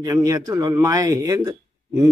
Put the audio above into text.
Jamiatul Ulama Hind.